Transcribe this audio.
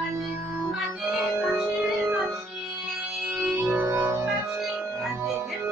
বাজে বাঁশির বাঁশি, বাঁশি বাজে।